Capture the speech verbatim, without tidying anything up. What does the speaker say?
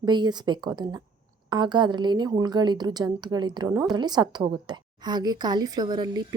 ಬೇಯಿಸಬೇಕು ಅದನ್ನು. ಆಗ ಅದರಲ್ಲಿ ಏನೇ ಹುಳುಗಳಿದ್ರು, ಜಂತುಗಳಿದ್ರೂ ಅದರಲ್ಲಿ ಸತ್ತು ಹೋಗುತ್ತೆ. ಹಾಗೆ ಕಾಲಿಫ್ಲವರಲ್ಲಿ.